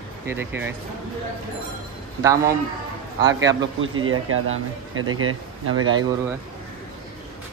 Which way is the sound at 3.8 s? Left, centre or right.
Right.